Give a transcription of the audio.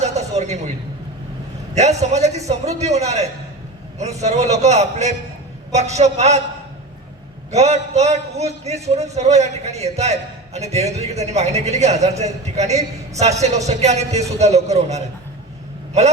आता स्वर्णिम होईल, या समाजाची समृद्धी होणार आहे. म्हणून सर्व लोक आपले पक्षपात, गट तट, ऊच नीच सोडून सर्व या ठिकाणी येत आहेत. आणि देवेंद्रजी त्यांनी मागणी केली की 1000च्या ठिकाणी 700 लोकसंख्या आणि ते सुद्धा लवकर होणार आहे. मला.